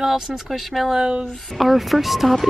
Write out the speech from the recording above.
I'll have some Squishmallows. Our first stop